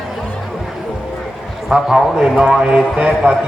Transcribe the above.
พระเผาหน่อยๆ แต่กะ